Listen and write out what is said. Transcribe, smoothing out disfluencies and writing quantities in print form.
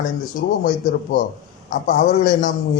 4-5 சுரூபம் வைத்திருப்போம். அப்போ அவர்களை நாம்